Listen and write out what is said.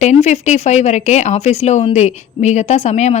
10:55 వరకే ఆఫీస్లో ఉంది. మిగతా సమయం.